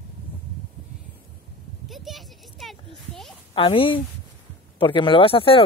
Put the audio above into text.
¿Qué te hace estar triste? A mí, ¿porque me lo vas a hacer o